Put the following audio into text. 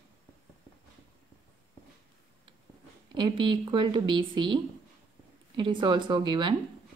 AP equal to BC, it is also given.